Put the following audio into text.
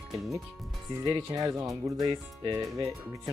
Klinik. Sizler için her zaman buradayız ve bütün